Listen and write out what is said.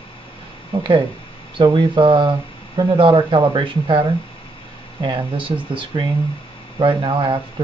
Okay, so we've printed out our calibration pattern, and this is the screen right now after